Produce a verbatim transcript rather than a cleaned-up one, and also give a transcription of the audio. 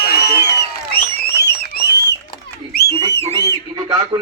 ఇది ఇవి ఇవి ఇవి కాకుండా.